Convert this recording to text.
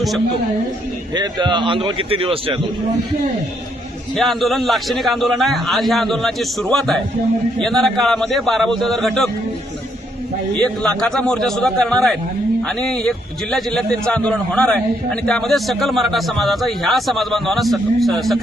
शकतो. हे आंदोलन किती दिवसचे आहे तुमचे? हे आंदोलन लाक्षणिक आंदोलन आहे. आज ह्या आंदोलनाची सुरुवात आहे. येणाऱ्या काळामध्ये 12 बलुतेदार घटक 1 लाखाचा मोर्चा सुद्धा करणार आहेत आणि एक जिल्ह्या जिल्ह्यात त्यांचं आंदोलन होणार आहे आणि त्यामध्ये सकल मराठा समाजाचा ह्या समाज बांधवांना.